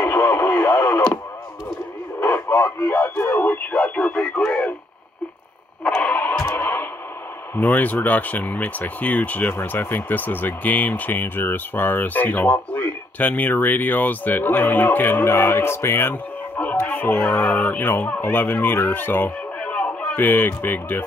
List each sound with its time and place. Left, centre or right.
0.0 s radio: centre
2.1 s radio: left
3.7 s radio: centre
5.9 s radio: centre
6.4 s music: left
7.5 s speech: left
19.6 s a sound: centre
20.2 s speech: left